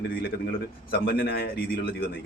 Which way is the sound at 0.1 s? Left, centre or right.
Left.